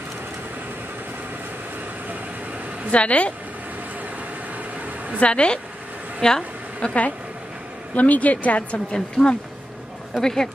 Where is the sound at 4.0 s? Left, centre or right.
Right.